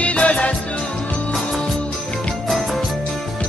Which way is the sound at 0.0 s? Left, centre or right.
Left.